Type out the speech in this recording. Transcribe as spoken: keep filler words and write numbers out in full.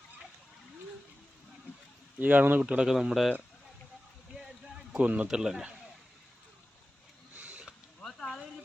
ഈ കാണുന്ന കുട്ടികളൊക്കെ നമ്മുടെ കുന്നത്തുള്ള തന്നെ.